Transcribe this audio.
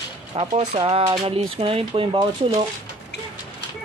Tapos, nalinis ko na rin po yung bawat sulok.